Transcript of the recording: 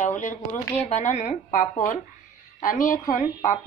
চাউলের গুঁড়ো দিয়ে বানানো পাঁপড়। আমি এখন পাঁপড়।